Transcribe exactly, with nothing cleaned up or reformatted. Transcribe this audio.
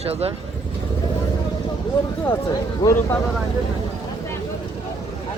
হাজার। গরু তো আছে, গরু।